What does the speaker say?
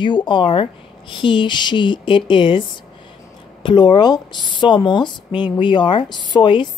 You are, he, she, it is. Plural, somos, meaning we are. Sois.